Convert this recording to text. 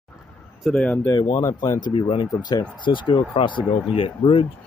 Today on day one, I plan to be running from San Francisco across the Golden Gate Bridge.